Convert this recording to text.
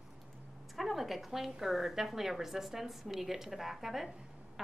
It's kind of like a clink or definitely a resistance when you get to the back of it.